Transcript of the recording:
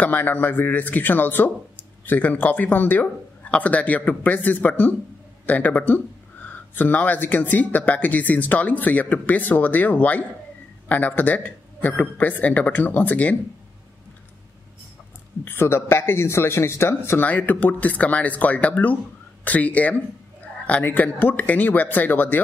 command on my video description also, so you can copy from there. After that, you have to press this button, the enter button. So now as you can see, the package is installing. So you have to press over there Y, and after that you have to press enter button once again. So the package installation is done. So now you have to put this command is called W3M, and you can put any website over there.